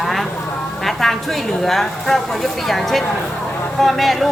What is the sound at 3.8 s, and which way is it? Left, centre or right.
Speech, centre.